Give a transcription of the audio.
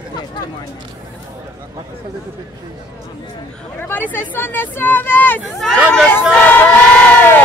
Everybody say Sunday service! Sunday service!